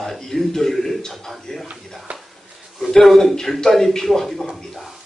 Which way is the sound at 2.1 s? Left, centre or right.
Right.